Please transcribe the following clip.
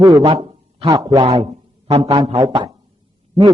ที่วัดท่าควายทำการเผาไป นี่